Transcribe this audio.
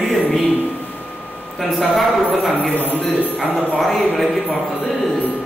மீன் தன் சகாக்களுடன் அங்கே வந்து அந்த பாறையை விளக்கி பார்த்தது.